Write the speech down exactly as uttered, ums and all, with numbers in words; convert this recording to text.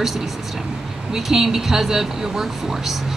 System. We came because of your workforce.